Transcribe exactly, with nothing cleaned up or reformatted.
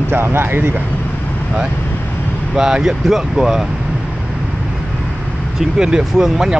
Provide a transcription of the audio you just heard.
Chả ngại cái gì cả. Đấy. Và hiện tượng của chính quyền địa phương mắt nhắm.